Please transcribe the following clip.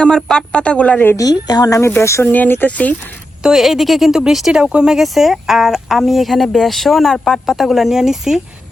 আমার পাট পাতাগুলা রেডি, এখন আমি বেসন নিয়ে নিতেছি। তো এইদিকে কিন্তু বৃষ্টিটাও কমে গেছে, আর আমি এখানে বেসন আর পাট পাতাগুলো নিয়ে নিছি।